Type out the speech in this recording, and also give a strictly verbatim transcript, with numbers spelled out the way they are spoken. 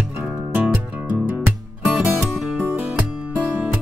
(no speech)